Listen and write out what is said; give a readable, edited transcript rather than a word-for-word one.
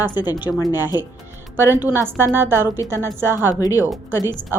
असे त्यांचे म्हणणे आहे. परंतु नाचताना दारू पितानाचा हा व्हिडिओ कधीच.